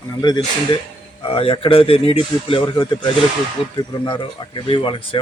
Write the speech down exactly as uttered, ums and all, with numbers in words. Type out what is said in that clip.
మనందరికీ తెలిసిందే, ఆ, ఎక్కడైతే నీడీ పీపుల్, ఎవరికైతే ప్రజలకు పూర్ పీపుల్ ఉన్నారో అక్కడ పోయి వాళ్ళకి సేవ.